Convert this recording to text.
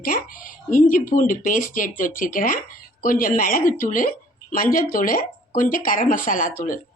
இஞ்சி பூண்டு பேஸ்ட் எடுத்து வச்சுருக்கிறேன். கொஞ்சம் மிளகுத்தூள், மஞ்சள்தூள், கொஞ்சம் கரம் மசாலா தூள்.